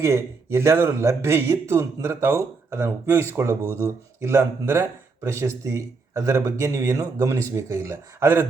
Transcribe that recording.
ಎಲ್ಲಿಯಾದರೂ ಲಭ್ಯ ಇತ್ತು ಅಂತಂದರೆ ತಾವು ಅದನ್ನು ಉಪಯೋಗಿಸಿಕೊಳ್ಳಬಹುದು. ಇಲ್ಲ ಅಂತಂದರೆ ಪ್ರಶಸ್ತಿ ಅದರ ಬಗ್ಗೆ ನೀವೇನು ಗಮನಿಸಬೇಕಾಗಿಲ್ಲ. ಆದರೆ.